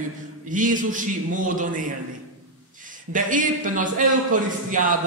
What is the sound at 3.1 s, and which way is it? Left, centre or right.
A man's voice, right.